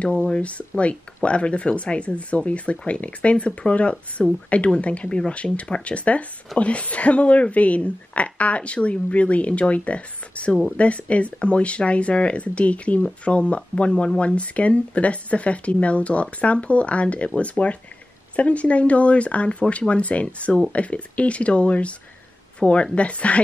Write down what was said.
Like whatever the full size is, is obviously quite an expensive product, so I don't think I'd be rushing to purchase this. On a similar vein, I actually really enjoyed this. So this is a moisturiser, it's a day cream from 111 Skin, but this is a 50ml deluxe sample and it was worth $79.41. So if it's $80 for this size,